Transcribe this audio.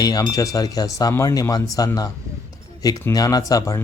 आमच्यासारख्या सामान्य माणसांना एक ज्ञानाचा भंडार.